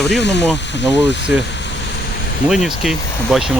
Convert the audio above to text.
В Рівному на вулиці Млинівській бачимо.